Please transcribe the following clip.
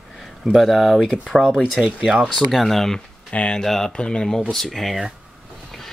But we could probably take the Accel Gundam and put him in a mobile suit hangar.